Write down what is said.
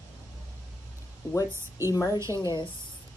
What's emerging is